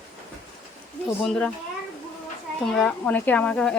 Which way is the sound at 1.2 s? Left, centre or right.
Centre.